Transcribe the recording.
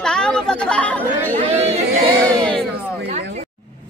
Rama Bhagavan.